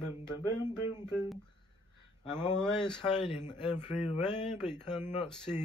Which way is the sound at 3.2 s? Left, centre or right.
Centre.